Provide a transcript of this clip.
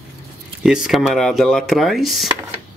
Esse camarada lá atrás.